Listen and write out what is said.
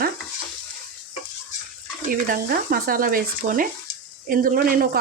ఈ విధంగా మసాలా వేసుకొని ఇందులో నేను ఒక